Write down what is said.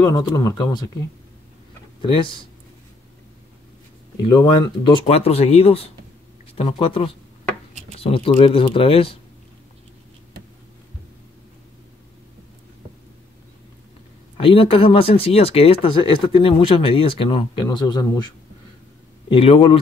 Nosotros los marcamos aquí. 3. Y luego van 2 4 seguidos. Aquí están los 4. Son estos verdes otra vez. Hay unas cajas más sencillas que estas. Esta tiene muchas medidas que no se usan mucho. Y luego el